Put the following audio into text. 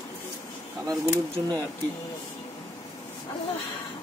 কালারগুলোর জন্য আর কি।